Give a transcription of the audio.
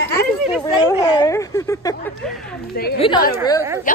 I didn't even say that. You know the real.